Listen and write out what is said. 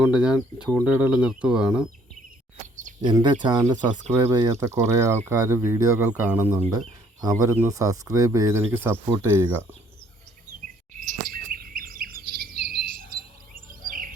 അതുകൊണ്ട് ഞാൻ ചൂണ്ടയിടൽ നിർത്തുകയാണ്. എന്റെ ചാനൽ സബ്സ്ക്രൈബ് ചെയ്യാത്ത കുറേ ആൾക്കാർ വീഡിയോകൾ കാണുന്നുണ്ട്. അവരൊന്ന് സബ്സ്ക്രൈബ് ചെയ്ത് എനിക്ക് സപ്പോർട്ട് ചെയ്യുക.